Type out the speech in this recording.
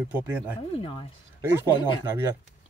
Properly, aren't they? Very nice. It is quite nice now, yeah.